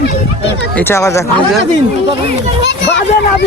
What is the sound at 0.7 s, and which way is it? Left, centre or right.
Speech, centre.